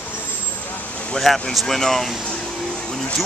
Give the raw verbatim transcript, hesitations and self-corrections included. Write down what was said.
What happens when um when you do